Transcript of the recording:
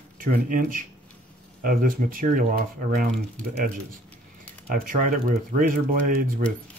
to an inch of this material off around the edges. I've tried it with razor blades, with